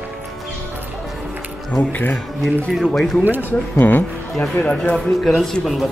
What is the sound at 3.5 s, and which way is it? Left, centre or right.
Speech, left.